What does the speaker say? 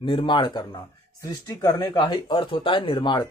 निर्माण करना। सृष्टि करने का ही अर्थ होता है निर्माण।